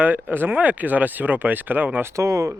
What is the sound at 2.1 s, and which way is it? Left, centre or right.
Speech, right.